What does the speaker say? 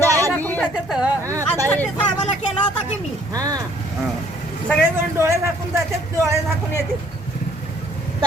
झाकून जातात. आणि साहेबाला केला होता की मी. सगळेजण डोळे झाकून जातात, डोळे झाकून येते.